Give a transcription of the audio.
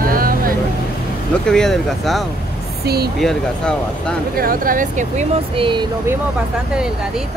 Pero no que había adelgazado. Sí. Había adelgazado bastante. Porque la otra vez que fuimos lo vimos bastante delgadito.